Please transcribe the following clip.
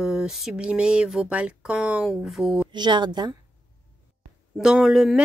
sublimer vos balcons ou vos jardins. Dans le